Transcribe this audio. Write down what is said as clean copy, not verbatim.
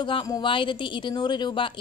തുക 3200 രൂപ.